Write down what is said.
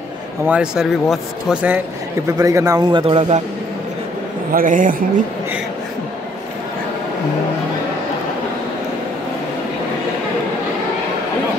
हमारे सर भी बहुत खुश हैं कि पिपरई का नाम हुआ थोड़ा सा, आ गए हम भी।